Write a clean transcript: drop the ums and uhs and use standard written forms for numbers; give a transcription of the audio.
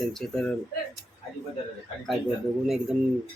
त्यांचे तर काय बघून एकदम.